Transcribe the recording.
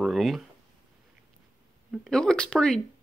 Room. It looks pretty